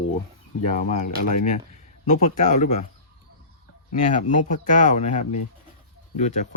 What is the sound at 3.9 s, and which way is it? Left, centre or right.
Speech, left.